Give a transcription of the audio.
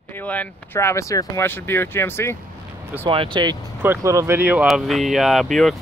Hey Len, Travis here from Westwood Buick GMC. Just want to take a quick little video of the Buick.